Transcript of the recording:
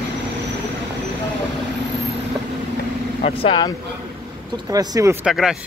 Оксан, тут красивые фотографии.